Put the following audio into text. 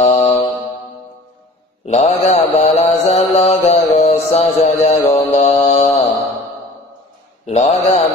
လောကပါလ လောကကို စောင့်ရှောက်ကြကုန်သော လောက